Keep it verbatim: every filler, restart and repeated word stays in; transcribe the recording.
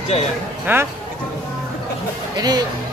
Ya? Hah? Ini.